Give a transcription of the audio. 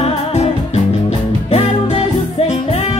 Quero um beijo sem treva.